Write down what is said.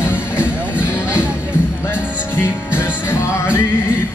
Let's keep this party.